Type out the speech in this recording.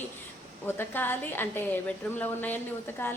ఉతకాలి, అంటే బెడ్రూమ్లో ఉన్నాయన్నీ ఉతకాలి.